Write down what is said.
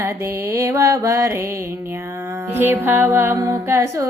ದೇವವರೇಣ್ಯ ಭವಮುಖ.